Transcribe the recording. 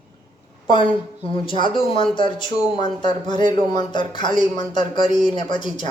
પણ હું જાદુ મંતર, છૂ મંતર, ભરેલું મંતર, ખાલી મંતર કરીને પછી.